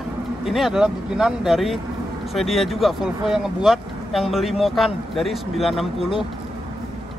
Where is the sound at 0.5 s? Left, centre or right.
Centre.